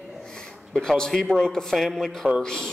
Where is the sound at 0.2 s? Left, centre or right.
Centre.